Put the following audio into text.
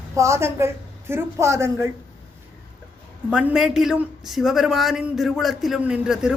பாதங்கள், திருப்பாதங்கள் மண்மேட்டிலும் சிவபெருமானின் திருவுளத்திலும் நின்ற.